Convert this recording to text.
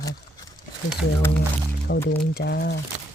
สวยๆ งามๆ เข้าดงจ้า